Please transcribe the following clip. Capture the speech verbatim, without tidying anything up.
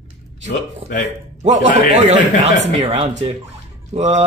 Oh, hey. Whoa, whoa, whoa, you're like bouncing me around too. Whoa.